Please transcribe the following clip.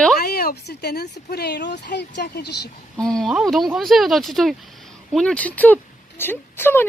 아예 없을 때는 스프레이로 살짝 해주시고. 아우, 너무 감사해요. 나 진짜 오늘 진짜 진짜 많이.